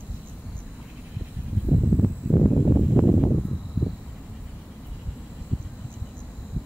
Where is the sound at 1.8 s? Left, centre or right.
Centre.